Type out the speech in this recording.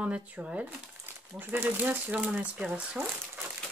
Naturel. Bon, je verrai bien suivant mon inspiration.